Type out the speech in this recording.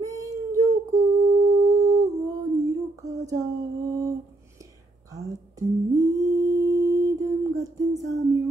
민족 구원 이룩하자. 같은 믿음 같은 사명.